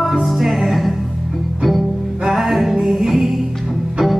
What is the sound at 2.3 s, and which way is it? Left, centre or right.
Music, centre.